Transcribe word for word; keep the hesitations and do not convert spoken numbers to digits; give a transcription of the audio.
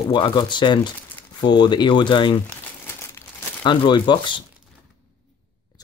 What I got sent for the Aodine Android box. It's